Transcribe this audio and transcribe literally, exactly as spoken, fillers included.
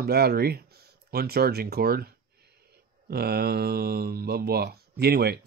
Battery, one charging cord, um, blah, blah. Anyway,